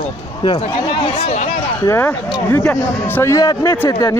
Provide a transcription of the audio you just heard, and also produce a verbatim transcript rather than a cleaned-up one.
Yeah. Yeah? You get, so you admitted then.